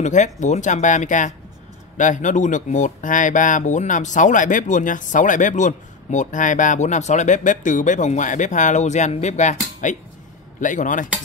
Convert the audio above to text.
Được hết 430k. Đây, nó đun được 1 2 3 4 5 6 loại bếp luôn nhá, 6 loại bếp luôn. 1 2 3 4 5 6 loại bếp, bếp từ, bếp hồng ngoại, bếp halogen, bếp ga. Đấy. Lẫy của nó này.